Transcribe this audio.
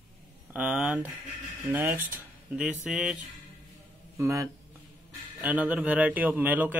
And next, this is another variety of